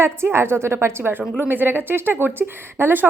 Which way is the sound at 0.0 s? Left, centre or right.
Right.